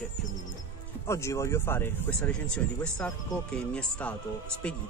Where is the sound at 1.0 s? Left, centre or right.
Centre.